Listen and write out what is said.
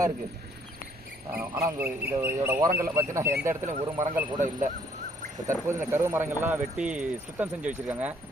இருக்குது. ஆனால் அங்கே இதோட ஓரங்களில் பார்த்தீங்கன்னா எந்த இடத்துலையும் ஒரு மரங்கள் கூட இல்லை. இப்போ தற்போது இந்த கருவ மரங்கள்லாம் வெட்டி சுத்தம் செஞ்சு வச்சுருக்காங்க.